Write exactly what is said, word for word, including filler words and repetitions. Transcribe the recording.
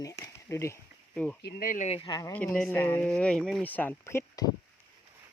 เนี่ยดูดิ ดู กินได้เลยค่ะไม่ กินได้เลย ไม่มีสารพิษ